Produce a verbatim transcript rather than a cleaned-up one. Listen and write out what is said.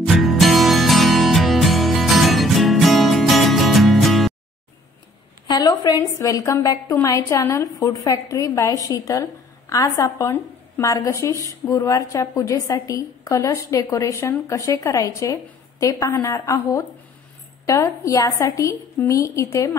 Hello friends, welcome back to my channel Food Factory by Sheetal. आज आपण मार्गशीर्ष गुरुवारच्या पूजेसाठी कलश डेकोरेशन कसे करायचे ते पाहणार आहोत. तर यासाठी मी इथे.